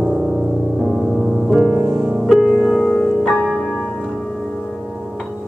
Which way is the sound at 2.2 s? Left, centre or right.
Centre.